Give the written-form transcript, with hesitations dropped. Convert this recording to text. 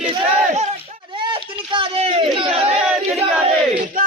திணிக்காதே, திணிக்காதே. திணிக்காதே.